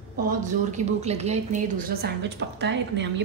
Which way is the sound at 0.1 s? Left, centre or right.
Right.